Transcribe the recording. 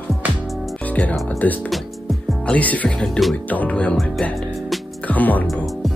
Just get out at this point. At least if you're gonna do it, don't do it on my bed. Come on, bro.